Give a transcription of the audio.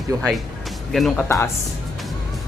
Yung height. Ganun kataas.